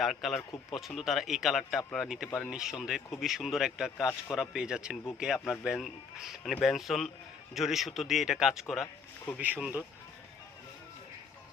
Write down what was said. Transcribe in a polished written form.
Dark colour খুব পছন্দ, তারা এই কালারটা আপনারা নিতে পারেন নিঃসন্দেহে। খুবই সুন্দর একটা কাজ করা পেয়ে যাচ্ছেন বুকে আপনার মানে বেনসন জরি সুতো দিয়ে এটা কাজ করা, খুবই সুন্দর।